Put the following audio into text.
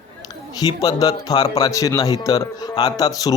ही पद्धत फार प्राचीन नाही, तर आताच सुरू.